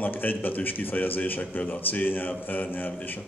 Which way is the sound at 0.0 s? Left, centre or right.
Left.